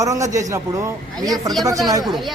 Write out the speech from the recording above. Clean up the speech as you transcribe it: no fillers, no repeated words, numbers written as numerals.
గౌరవంగా చేసినప్పుడు మీరు ప్రతిపక్ష నాయకుడు.